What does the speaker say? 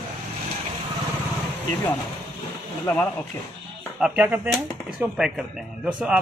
ये भी ऑन है, मतलब हमारा ओके। आप क्या करते हैं, इसको हम पैक करते हैं। दोस्तों आप।